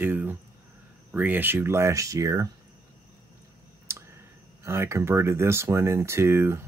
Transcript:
Reissued last year. I converted this one into